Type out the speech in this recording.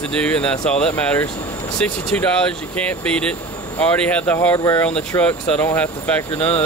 To do, and that's all that matters. $62, you can't beat it. I already had the hardware on the truck, so I don't have to factor none of